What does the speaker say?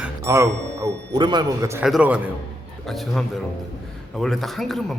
아우, 오랜만에 먹으니까 잘 들어가네요. 아, 죄송합니다 여러분들. 아, 원래 딱 한 그릇만.